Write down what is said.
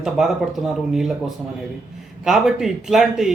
బాధపడుతున్నారు నీళ్ళ కోసం అనేది. కాబట్టి ఇట్లాంటి.